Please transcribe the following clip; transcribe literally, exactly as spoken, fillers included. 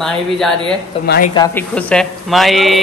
माही भी जा रही है तो माही काफी खुश है। माही।